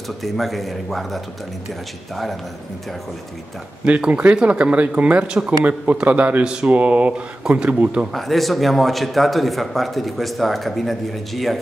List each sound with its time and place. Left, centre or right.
0.2 s a man's voice: centre
3.8 s speech: right
6.0 s a man's voice: right
6.4 s speech: centre
8.1 s a man's voice: centre